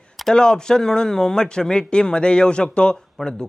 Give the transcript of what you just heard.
त्याला ऑप्शन म्हणून मोहम्मद शमी टीममध्ये येऊ शकतो. पण.